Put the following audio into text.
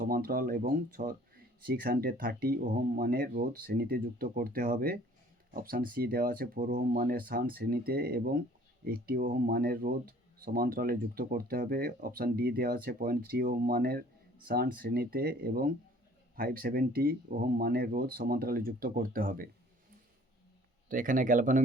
সমান্তরাল এবং 630 ওহম মানের রোধ শ্রেণীতে যুক্ত করতে হবে। অপশান সি দেওয়া আছে 4 ওহম মানের শান্ট শ্রেণীতে এবং 80 ওহম মানের রোধ সমান্তরালে যুক্ত করতে হবে। অপশান ডি দেওয়া আছে 0.3 ওহম মানের শান্ট শ্রেণীতে এবং 570 ওহম মানের রোধ সমান্তরালে যুক্ত করতে হবে। তো এখানে গ্যালভানোমিটার।